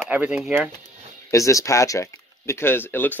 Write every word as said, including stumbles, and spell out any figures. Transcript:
Everything here is this Patrick, because it looks